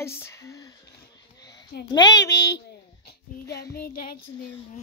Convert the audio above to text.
Maybe. You got me dancing in.